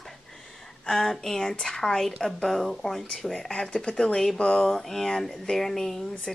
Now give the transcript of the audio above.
and tied a bow onto it. I have to put the label and their names.